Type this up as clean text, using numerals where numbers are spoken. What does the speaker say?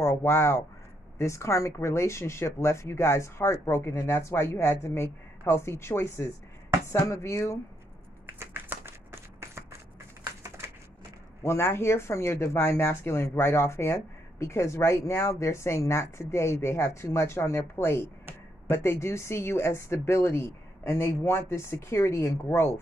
A while. This karmic relationship left you guys heartbroken, and that's why you had to make healthy choices. Some of you will not hear from your divine masculine right offhand, because right now they're saying not today. They have too much on their plate. But they do see you as stability, and they want this security and growth.